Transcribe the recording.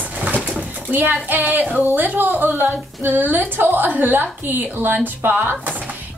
We have a little lucky lunchbox.